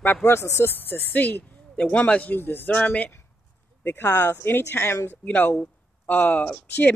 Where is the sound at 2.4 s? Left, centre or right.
Left.